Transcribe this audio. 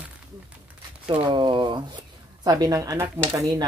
So, sabi ng anak mo kanina,